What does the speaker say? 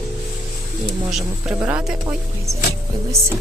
Її можемо прибирати. Ой, ой, зачепилася.